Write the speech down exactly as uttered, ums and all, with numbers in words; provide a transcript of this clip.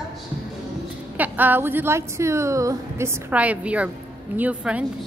Okay, uh, would you like to describe your new friend?